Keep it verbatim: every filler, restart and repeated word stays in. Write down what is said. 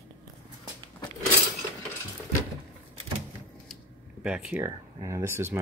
Back here, and this is my